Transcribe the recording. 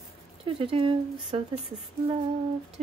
Do-do-do. So this is love.